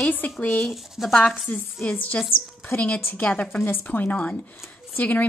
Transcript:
Basically, the box is just putting it together from this point on. So you're going to